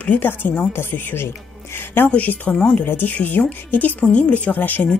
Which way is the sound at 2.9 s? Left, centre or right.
Left.